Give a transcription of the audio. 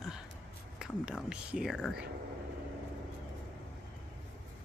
Come down here.